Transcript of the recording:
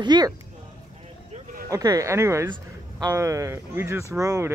Here. Okay, anyways, we just rode.